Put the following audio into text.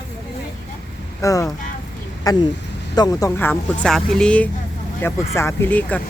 เออ อันต้องถามปรึกษาพี่ลี่ เดี๋ยวปรึกษาพี่ลี่ก่อน